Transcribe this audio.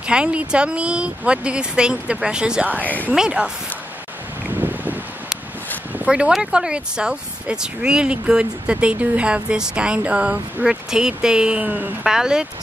Kindly tell me, what do you think the brushes are made of? For the watercolor itself, it's really good that they do have this kind of rotating palette.